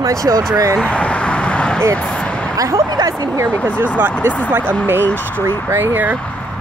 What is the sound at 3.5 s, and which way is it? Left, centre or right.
Speech, left.